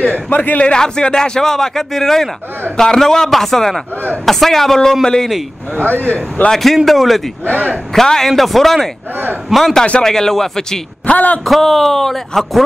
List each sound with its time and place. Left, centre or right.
0.3 s a man's voice: left
0.7 s a man's voice: centre
5.8 s speech: right
6.5 s speech: centre
7.5 s speech: right
7.9 s a man's voice: centre
11.1 s a man's voice: left
11.4 s speech: centre